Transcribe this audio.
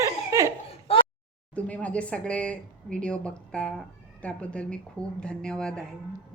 तुम्ही माझे सगळे व्हिडिओ बघता, त्याबद्दल मी खूप धन्यवाद आहे.